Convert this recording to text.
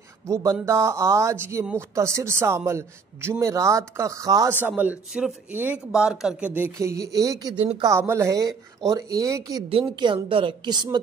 वो बंदा आज ये मुख्तसर सा अमल, जुमेरात का ख़ास अमल सिर्फ एक बार करके देखे। ये एक ही दिन का अमल है और एक ही दिन के अंदर किस्मत।